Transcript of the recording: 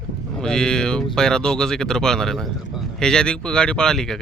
म्हणजे पैरा दोघंच एकत्र पळणार आहे ना? एकत्र पळणार. ह्याच्या आधी गाडी पळाली का?